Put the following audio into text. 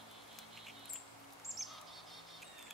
(no speech)